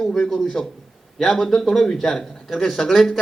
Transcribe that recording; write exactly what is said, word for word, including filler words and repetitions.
उभे करू शकतो याबद्दल थोडा विचार करा, कारण की सगळेच.